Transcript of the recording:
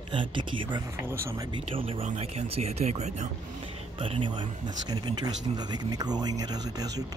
Dyckia brevifolia, I might be totally wrong. I can't see a tag right now. But anyway, that's kind of interesting that they can be growing it as a desert